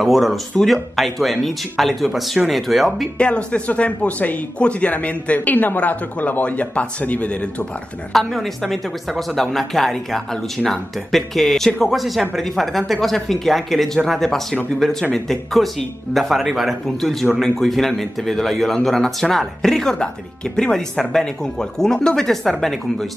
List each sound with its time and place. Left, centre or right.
0.0 s a woman's voice: centre
3.2 s speech: centre
8.1 s a woman's voice: centre